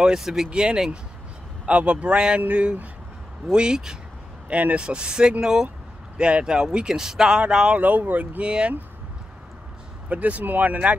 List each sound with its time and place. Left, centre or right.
0.0 s speech: centre
4.5 s speech: right; by 7.4 s centre
7.7 s speech: right
10.0 s speech: right